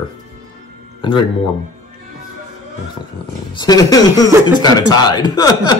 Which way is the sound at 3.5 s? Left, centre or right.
Centre.